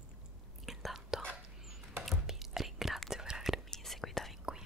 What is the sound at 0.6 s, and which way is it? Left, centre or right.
Whispering, centre.